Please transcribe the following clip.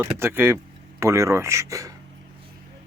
От такий полірольчик.